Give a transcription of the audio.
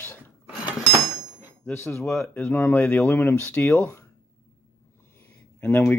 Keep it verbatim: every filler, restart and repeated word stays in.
This is what is normally the aluminum steel. And then we